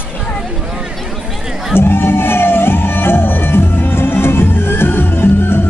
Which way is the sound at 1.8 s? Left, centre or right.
Left.